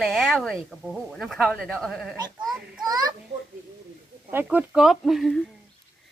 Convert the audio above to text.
แล้วเฮ้ยก็บ่ฮู้นำเขาเลยเนาะ ไปกุดกบ